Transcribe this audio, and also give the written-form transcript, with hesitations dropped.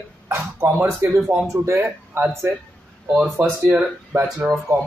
Commerce के भी form छूटे हैं आज से और first year bachelor of commerce.